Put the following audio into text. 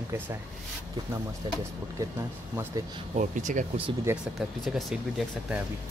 कैसा है, कितना मस्त है डैशबोर्ड, कितना मस्त है। और पीछे का कुर्सी भी देख सकता है, पीछे का सीट भी देख सकता है अभी।